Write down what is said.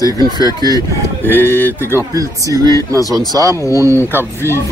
Se vin fè ke te gen anpil tire nan zòn sa, moun k ap viv.